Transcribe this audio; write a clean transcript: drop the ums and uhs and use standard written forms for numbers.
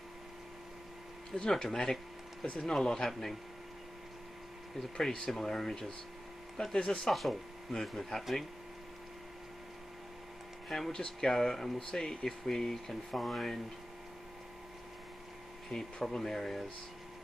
It's not dramatic because there's not a lot happening. These are pretty similar images, but there's a subtle movement happening. And we'll just go and we'll see if we can find any problem areas.